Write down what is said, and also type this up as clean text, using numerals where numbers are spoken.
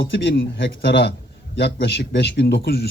6000 hektara yaklaşık 5900.